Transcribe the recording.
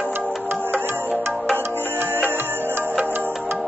(no speech)